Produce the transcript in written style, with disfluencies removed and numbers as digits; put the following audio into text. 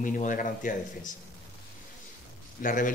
Mínimo de garantía de defensa. La rebelión.